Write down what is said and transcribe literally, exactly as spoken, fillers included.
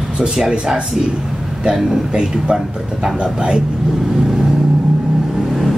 Sosialisasi dan kehidupan bertetangga baik itu.